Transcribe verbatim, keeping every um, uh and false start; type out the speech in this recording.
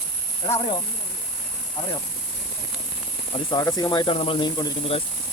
എടാ, അവിടെയോ അവിടെയോ? അതിസാഹസികമായിട്ടാണ് നമ്മൾ നീങ്ങിക്കൊണ്ടിരിക്കുന്നത് ഗൈസ്.